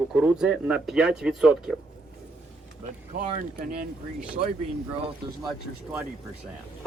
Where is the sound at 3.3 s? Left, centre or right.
Right.